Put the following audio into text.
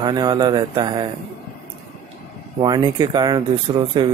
वाला रहता है। वाणी के कारण दूसरों से।